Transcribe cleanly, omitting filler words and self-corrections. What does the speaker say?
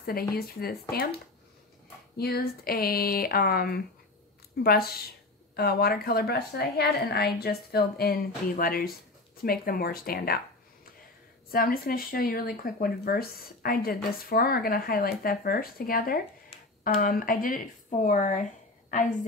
That I used for this stamp. Used a brush, a watercolor brush that I had, and I just filled in the letters to make them more stand out. So I'm just going to show you really quick what verse I did this for. We're going to highlight that verse together. I did it for Isaiah.